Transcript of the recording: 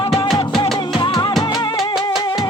வளர்த்தது யாரு?